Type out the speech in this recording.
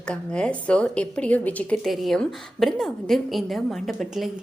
இருக்காங்க. ஸோ எப்படியோ விஜய்க்கு தெரியும் பிருந்தா வந்து இந்த மண்டபத்தில்.